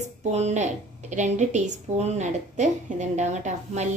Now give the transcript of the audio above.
2 ടീസ്പൂണിനടുത്ത് ഇതുണ്ടാകും കേട്ടോ. മല്ലി.